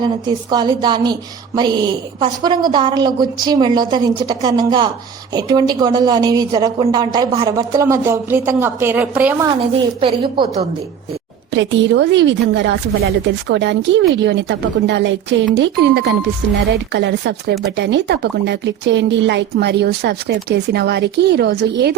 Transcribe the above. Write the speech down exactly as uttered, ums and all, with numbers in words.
తీసుకోవాలి. దాన్ని మరి పసుపు రంగు దారంలో గుచ్చి మెడలో ధరించట కారణంగా ఎటువంటి గొడవలు అనేవి జరగకుండా ఉంటాయి. భార్యాభర్తల మధ్య విపరీతంగా ప్రేమ అనేది పెరిగిపోతుంది. ప్రతిరోజు ఈ విధంగా రాశి ఫలాలు తెలుసుకోవడానికి వీడియోని తప్పకుండా లైక్ చేయండి. క్రింద కనిపిస్తున్న red colour subscribe button ని తప్పకుండా క్లిక్ చేయండి. లైక్ మరియు సబ్స్క్రైబ్ చేసిన వారికి ఈ రోజు ఏదో.